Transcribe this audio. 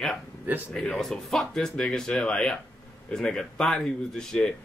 Yeah, this nigga also fuck this nigga shit. Like, yeah, this nigga thought he was the shit.